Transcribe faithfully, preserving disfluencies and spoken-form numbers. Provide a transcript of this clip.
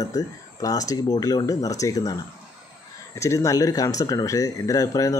Plastic bottle കൊണ്ട് നിറച്ചേക്കുന്നതാണ്. Actually ഇത് നല്ലൊരു കൺസെപ്റ്റാണ്. പക്ഷേ എന്റെ ഒരു അഭിപ്രായം എന്ന്.